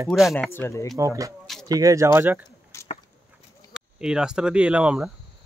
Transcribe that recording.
पूरा नेचुरल है। ওকে, ঠিক আছে, যাওয়া যাক। এই রাস্তাটা দিয়ে এলাম আমরা।